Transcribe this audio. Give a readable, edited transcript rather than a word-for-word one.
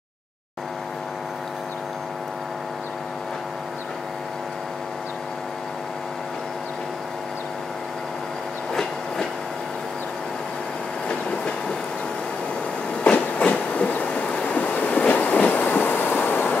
(no speech)